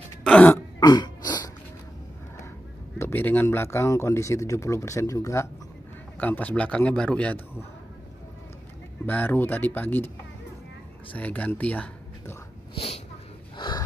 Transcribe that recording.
Untuk piringan belakang kondisi 70% juga. Kampas belakangnya baru ya tuh. Baru tadi pagi saya ganti ya tuh.